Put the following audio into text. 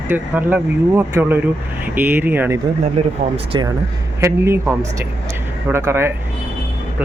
നല്ല വ്യൂ ഒക്കെ ഉള്ളൊരു ഏരിയ ആണിത്. നല്ലൊരു ഹോം സ്റ്റേ ആണ്, Henley home stay. ഇവിടെ കുറേ.